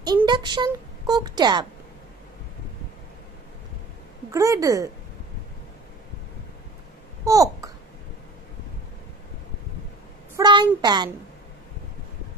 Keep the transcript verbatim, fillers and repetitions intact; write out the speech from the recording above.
Induction cooktop, griddle, wok, frying pan.